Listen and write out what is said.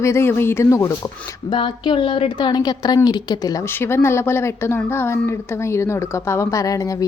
ഇവ ഇരുന്ന് കൊടുക്കും. ബാക്കിയുള്ളവരുടെ അടുത്താണെങ്കിൽ അത്ര അങ്ങ് ഇരിക്കത്തില്ല. പക്ഷെ ഇവൻ നല്ലപോലെ വെട്ടുന്നതുകൊണ്ട് അവന്റെ അടുത്ത് അവൻ ഇരുന്ന് കൊടുക്കും. അപ്പോൾ അവൻ പറയാണ് ഞാൻ.